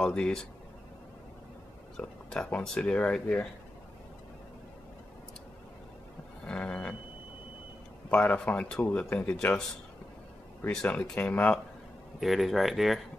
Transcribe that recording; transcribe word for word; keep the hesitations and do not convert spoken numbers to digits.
All these. So tap on Cydia right there. And BytaFont two, I think it just recently came out. There it is right there.